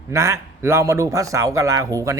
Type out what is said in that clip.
นะ เรามาดูพระเสาร์กับราหูกัน